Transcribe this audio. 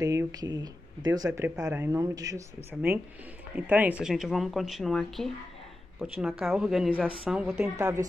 Creio que Deus vai preparar em nome de Jesus, amém? Então é isso, gente. Vamos continuar aqui. Continuar com a organização. Vou tentar ver.